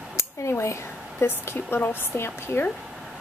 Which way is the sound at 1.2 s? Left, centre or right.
Left.